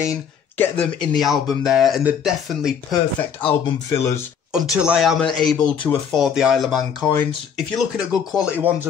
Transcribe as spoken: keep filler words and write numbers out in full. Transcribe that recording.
Get them in the album there, and they're definitely perfect album fillers until I am able to afford the Isle of Man coins. If you're looking at good quality ones